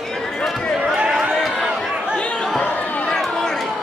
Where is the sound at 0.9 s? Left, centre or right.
Centre.